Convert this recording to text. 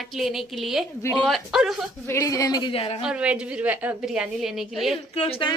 लेने के लिए और बीड़ी लेने के जा रहा हूँ और वेज बिरयानी लेने के लिए।